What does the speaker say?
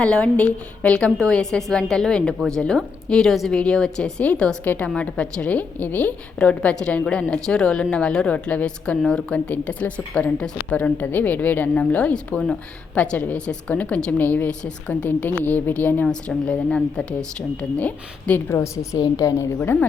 Hello అండి, welcome to SS వంటలు ఎండు పూజలు. ఈరోజు వీడియో వచ్చేసి దోసకాయ టమాటా పచ్చడి. ఇది రోడ్డు పచ్చడి అని కూడా అనొచ్చు. రోలు ఉన్న వాళ్ళు రోట్లో వేసుకొని నూరుకొని తింటే అసలు సూపర్ అంటే సూపర్ ఉంటుంది. వేడివేడి అన్నంలో ఈ స్పూను పచ్చడి వేసేసుకొని కొంచెం నెయ్యి వేసేసుకొని తింటే ఏ బిర్యానీ అవసరం లేదని అంత టేస్ట్ ఉంటుంది. దీని ప్రాసెస్ ఏంటి అనేది కూడా.